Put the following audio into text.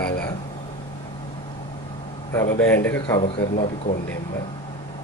දාලා rubber band එක cover කරනවා අපි කොණ්ඩෙන්ම.